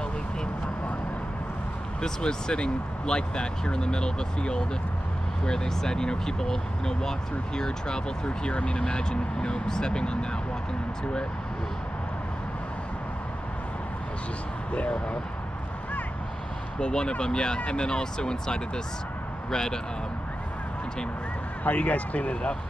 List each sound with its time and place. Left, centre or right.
2.0 s speech: centre
14.7 s speech: left
16.8 s speech: left
21.6 s speech: left